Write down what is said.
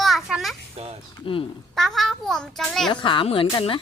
ใช่ไหม ใช่ อืม ตาผ้าหัวมันจะเล็บ แล้วขาเหมือนกันไหม